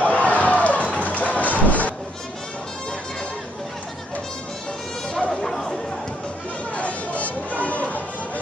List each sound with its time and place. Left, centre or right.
0.0 s a sound: left
0.9 s music: left
5.3 s chatter: centre
6.7 s chatter: left